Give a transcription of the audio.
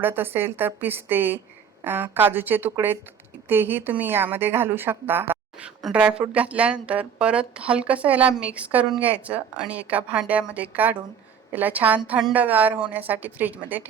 आवडत असेल तर पिस्ते, काजूचे तुकडे तेही तुम्ही यामध्ये घालू शकता. ड्रायफ्रूट घातल्यानंतर परत हलकंसं याला मिक्स करून घ्यायचं आणि एका भांड्यामध्ये काढून याला छान थंडगार होण्यासाठी फ्रीजमध्ये.